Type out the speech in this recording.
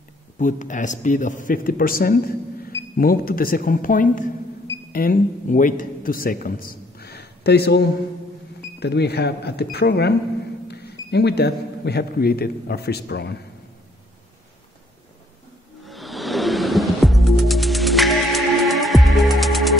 Put a speed of 50%, move to the second point, and wait 2 seconds. That is all that we have at the program, and with that we have created our first program.